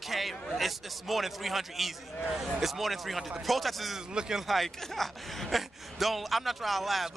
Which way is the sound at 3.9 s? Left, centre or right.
Centre.